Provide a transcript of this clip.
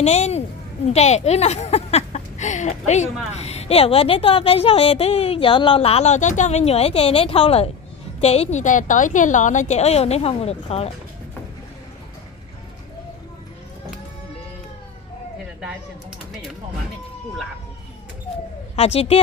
Nên trẻ ư nào. Giờ qua đến tôi bây giờ thì tôi giờ lo lá lo cho mình nhảy chị nên thâu lại chị ít gì tại tối thì lo nó chị ơi nên không được khó lại. À chị.